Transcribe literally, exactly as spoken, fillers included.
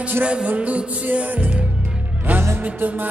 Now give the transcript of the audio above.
Rewolucję, ale my to mamy.